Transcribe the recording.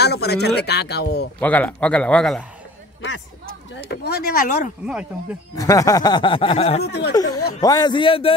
Para echarte caca, vos. Guácala, guácala, guácala. Más. Vos de valor. No, ahí estamos bien. Vaya, siguiente.